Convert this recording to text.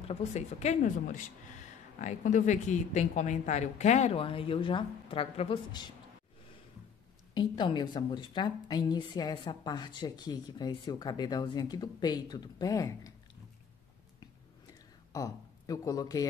Pra vocês, ok, meus amores? Aí, quando eu ver que tem comentário eu quero, aí eu já trago pra vocês. Então, meus amores, pra iniciar essa parte aqui, que vai ser o cabedalzinho aqui do peito do pé, ó, eu coloquei